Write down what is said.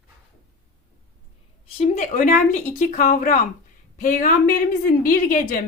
Şimdi önemli iki kavram. Peygamberimizin bir gece